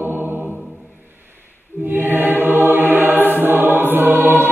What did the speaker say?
Niebo jasną.